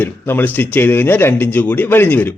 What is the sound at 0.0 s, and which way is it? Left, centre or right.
Speech, left.